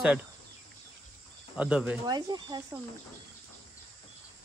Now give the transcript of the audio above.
Said other way. Why is your hair so?